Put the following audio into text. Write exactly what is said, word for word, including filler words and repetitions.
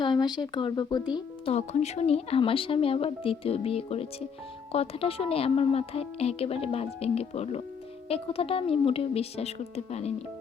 ছয় মাসের গর্ভবতী, তখন শুনি আমার স্বামী আবার দ্বিতীয় বিয়ে করেছে। কথাটা শুনে আমার মাথায় একেবারে বাজ ভেঙে পড়লো। এ কথাটা আমি মোটেও বিশ্বাস করতে পারিনি।